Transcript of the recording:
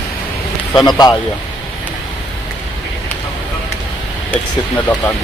Saan na tayo? Exit na daw kami.